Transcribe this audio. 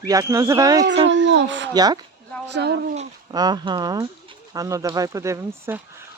Як називається? Орлов. Як? За Орлов. Ага. А ну давай подивимося.